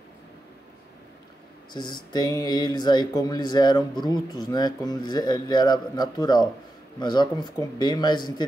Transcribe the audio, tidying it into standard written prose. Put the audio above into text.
Vocês têm eles aí como eles eram brutos, né? Como ele era natural. Mas olha como ficou bem mais interessante.